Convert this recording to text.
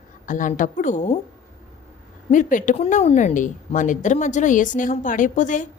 అలాంటప్పుడు మీరు పెట్టకుండా ఉండండి. మన ఇద్దరి మధ్యలో ఏ స్నేహం పాడైపోదే.